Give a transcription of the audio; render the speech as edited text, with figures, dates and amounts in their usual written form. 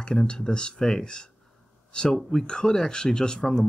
It into this face. So we could actually just from the